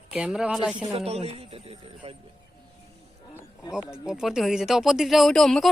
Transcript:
Camera ভালো আছে না? অপর দিক হয়ে গেছে তো, অপর দিকটা ওইটা অন্য।